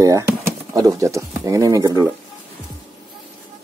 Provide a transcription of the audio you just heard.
Ya. Aduh, jatuh. Yang ini minggir dulu.